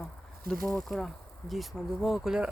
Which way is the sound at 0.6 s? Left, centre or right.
Centre.